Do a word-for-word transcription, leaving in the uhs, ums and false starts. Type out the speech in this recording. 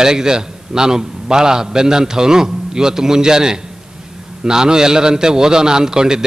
ಬೆಳಗಿದೆ ನಾನು ಭಾಳ ಬೆಂದಂಥವನು. ಇವತ್ತು ಮುಂಜಾನೆ ನಾನು ಎಲ್ಲರಂತೆ ಓದೋಣ ಅಂದ್ಕೊಂಡಿದ್ದೆ.